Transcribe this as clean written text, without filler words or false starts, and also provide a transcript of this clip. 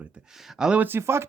Але оці факти.